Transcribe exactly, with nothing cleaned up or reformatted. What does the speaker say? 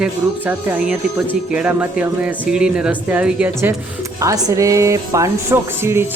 Group સાથે. અહીંયાથી પછી કેળામાંથી અમે સીડીને રસ્તે આવી ગયા છે. આશરે પાંચસો સીડી.